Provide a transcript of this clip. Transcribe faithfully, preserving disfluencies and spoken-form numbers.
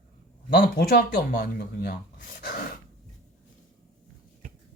나는 보조학교 엄마 아니면 그냥.